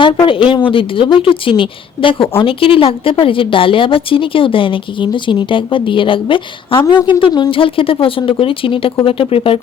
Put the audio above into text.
তারপরে এর মধ্যে দিয়ে দেবো একটু চিনি। দেখো অনেকেরই লাগতে পারে যে ডালে আবার চিনি কেউ দেয় নাকি, কিন্তু চিনিটা একবার দিয়ে রাখবে। আমিও কিন্তু নুন ঝাল খেতে পছন্দ করি, চিনিটা খুব একটা প্রেফার।